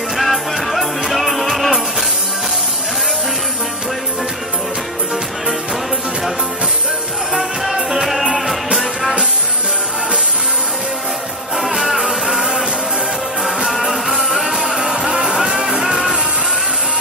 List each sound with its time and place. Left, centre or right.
0.2 s music: centre
7.3 s music: centre
11.7 s music: centre
14.0 s music: centre
15.0 s music: right